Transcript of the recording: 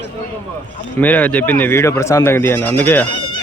మీరే చెప్పింది వీడియో ప్రశాంతంగా తీయండి, అందుకే.